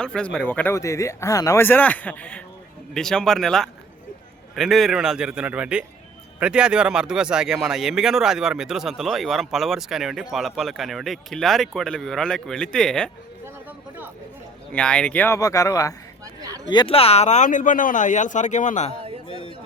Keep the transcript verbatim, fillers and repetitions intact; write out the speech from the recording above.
Friends, మరి ఒకటవ తేదీ, ఆ, నమస్తేనా, డిసెంబర్ నెల రెండు వేల ఇరవై నాలుగు జరుగుతున్నటువంటి ప్రతి ఆదివారం అరుదుగా సాగే మన ఎమ్మిగనూరు ఆదివారం ఎద్దుల సంతలో ఈ వారం పలవరుసు కానివ్వండి, పలపలు కానివ్వండి, కిల్లారి కోడల వివరాలకు వెళితే ఇంకా ఆయనకేమబ్బా కరువా, ఎట్లా ఆరాం నిలబడినావన్నా ఇవాళ సరుకేమన్నా?